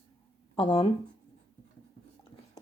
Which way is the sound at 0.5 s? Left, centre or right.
Left.